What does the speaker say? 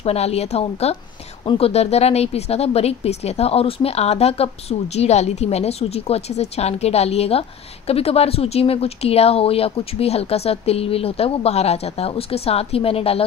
बना लिया था उनका, उनको दरदरा नहीं पीसना था, बारीक पीस लिया था। और उसमें आधा कप सूजी डाली थी मैंने। सूजी को अच्छे से छान के डालिएगा, कभी कभार सूजी में कुछ कीड़ा हो या कुछ भी हल्का सा तिल विल होता है वो बाहर आ जाता है। उसके साथ ही मैंने डाला।